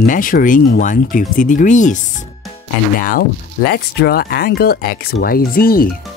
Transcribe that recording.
Measuring 150 degrees. And now, let's draw angle XYZ.